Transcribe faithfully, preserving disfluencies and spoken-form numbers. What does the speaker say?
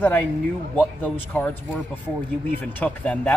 That I knew what those cards were before you even took them, that